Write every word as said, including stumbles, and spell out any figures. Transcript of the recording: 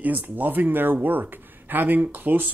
Is loving their work, having close